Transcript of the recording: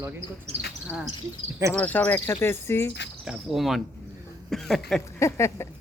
হ্যাঁ, আমরা সব একসাথে এসেছি। তার প্রমাণ।